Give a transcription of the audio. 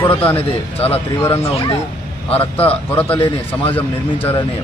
కొరత అనేది చాలా తీవ్రంగా ఉంది. ఆ రక్త కొరత లేని సమాజం నిర్మించాలని.